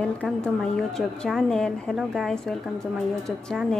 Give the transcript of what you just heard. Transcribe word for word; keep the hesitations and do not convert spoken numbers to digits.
Welcome to my YouTube channel. Hello guys, welcome to my YouTube channel.